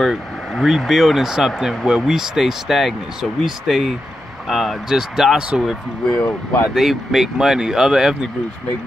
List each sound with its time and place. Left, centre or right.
0.0 s speech: centre
6.1 s speech: left
6.7 s speech: centre